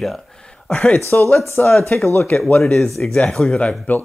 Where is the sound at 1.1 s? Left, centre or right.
Left.